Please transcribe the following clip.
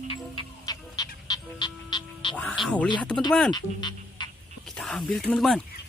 Wow, lihat teman-teman. Kita ambil teman-teman.